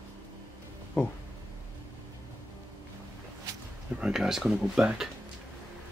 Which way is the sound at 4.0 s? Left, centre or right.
Centre.